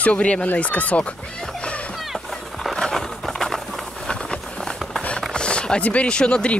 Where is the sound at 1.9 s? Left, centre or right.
Centre.